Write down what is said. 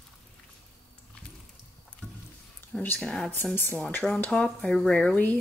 I'm just gonna add some cilantro on top. I rarely